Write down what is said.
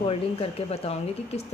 Folding करके बताऊंगी कि किस।